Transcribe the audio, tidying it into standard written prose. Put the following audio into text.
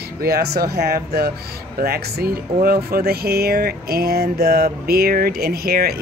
We also have the black seed oil for the hair and the beard and hair.